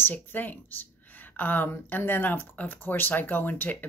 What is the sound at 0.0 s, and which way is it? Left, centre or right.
Speech, left.